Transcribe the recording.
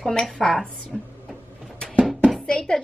Como é fácil. Receita.